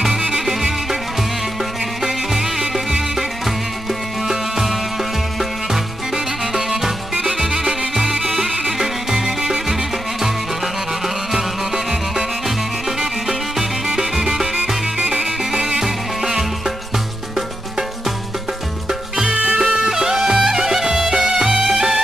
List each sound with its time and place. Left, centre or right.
0.0 s music: right
4.3 s music: centre
11.3 s music: centre
15.0 s music: right
15.8 s music: centre
19.2 s music: right
19.9 s music: centre